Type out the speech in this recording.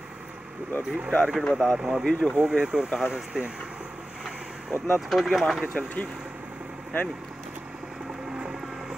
तो अभी टारगेट बतात हूँ, अभी जो हो गए तोर कहा सकते हैं उतना खोज के मान के चल, ठीक है नहीं।